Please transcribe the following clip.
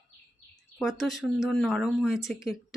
কত সুন্দর নরম হয়েছে কেকটা।